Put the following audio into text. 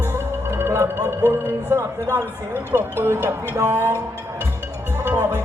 กราบขอบคุณสำหรับทางด้านเสียงปรบมือจากพี่น้อง มอบให้